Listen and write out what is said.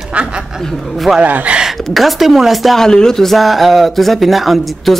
Voilà, Grâce Temo la star, lelo toza pena.